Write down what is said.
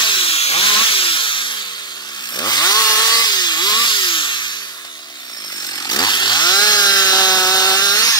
(no speech)